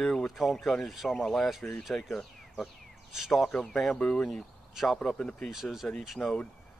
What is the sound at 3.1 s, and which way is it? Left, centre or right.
Speech, centre.